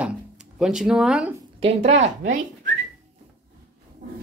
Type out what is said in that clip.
Continuando. Quer entrar? Vem.